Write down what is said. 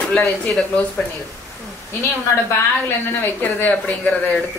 உள்ள வச்சு இதை க்ளோஸ் பண்ணிடு. இனி உன்னோட பேக்ல என்னென்ன வைக்கிறது அப்படிங்கறத எடுத்து.